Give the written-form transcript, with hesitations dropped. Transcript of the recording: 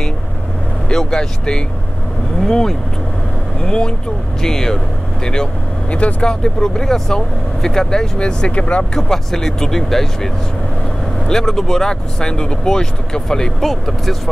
Eu gastei muito, muito dinheiro, entendeu? Então esse carro tem por obrigação ficar 10 meses sem quebrar, porque eu parcelei tudo em 10 vezes. Lembra do buraco saindo do posto que eu falei, puta, preciso